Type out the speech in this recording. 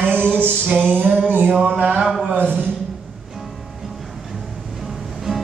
Ain't saying you're not worth it.